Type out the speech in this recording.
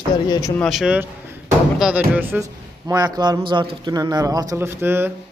İşlər yekunlaşır. Burada da görürsüz, mayaklarımız artıq dünənləri atılıbdır.